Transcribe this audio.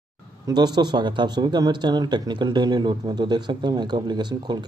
दोस्तों स्वागत है आप सभी का मेरे channel technical daily लूट में। तो देख सकते हैं मैं एक एप्लीकेशन खोल के।